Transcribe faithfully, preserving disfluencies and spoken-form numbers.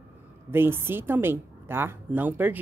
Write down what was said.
Venci também, tá? Não perdi.